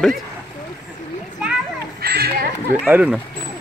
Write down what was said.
Bit? I don't know.